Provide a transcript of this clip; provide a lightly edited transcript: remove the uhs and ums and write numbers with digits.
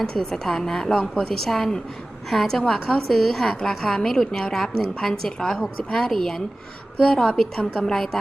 ถือสถานะ Long Position หาจังหวะเข้าซื้อหากราคาไม่หลุดแนวรับ 1,765 เหรียญ เพื่อรอปิดทำกำไรตาม